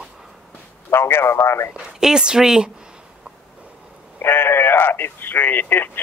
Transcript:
Naongea na nani? Isri. Isri.